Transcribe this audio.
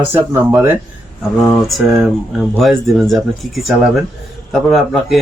WhatsApp নাম্বারে আপনার হচ্ছে ভয়েস দিবেন যে আপনি কি কি চালাবেন। তারপরে আপনাকে।